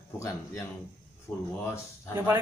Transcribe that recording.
Bukan yang full wash. Yang paling.